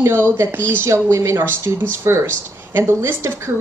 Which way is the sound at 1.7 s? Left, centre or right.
Right.